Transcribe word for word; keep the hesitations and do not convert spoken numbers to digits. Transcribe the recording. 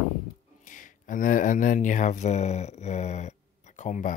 And then and then you have the, the, the combat.